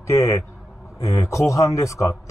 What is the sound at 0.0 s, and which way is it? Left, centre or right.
Speech, left.